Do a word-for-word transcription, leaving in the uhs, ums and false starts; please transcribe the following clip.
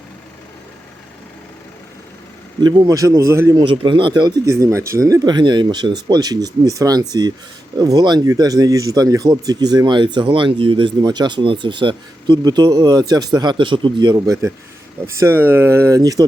Любу машину взагалі можу пригнати, але тільки з Німеччини. Не приганяю машини з Польщі, ні, ні з Франції. В Голландію теж не їжджу, там є хлопці, які займаються Голландією, десь нема часу на це все. Тут би то е, це встигати, що тут є робити. Все е, ніхто.